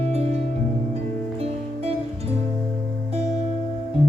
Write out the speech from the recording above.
(no speech)